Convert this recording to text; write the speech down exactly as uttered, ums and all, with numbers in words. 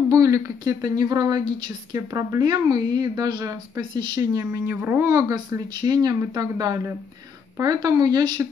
Были какие-то неврологические проблемы и даже с посещениями невролога, с лечением и так далее. Поэтому я считаю,